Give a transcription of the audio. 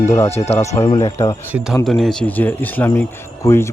বন্ধুরা আছে, তারা সবাই মিলে একটা সিদ্ধান্ত নিয়েছি যে ইসলামিক কুইজ।